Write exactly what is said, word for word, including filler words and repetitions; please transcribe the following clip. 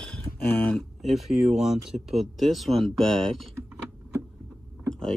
And if you want to put this one back, I